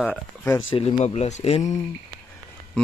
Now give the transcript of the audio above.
Versi 15 in.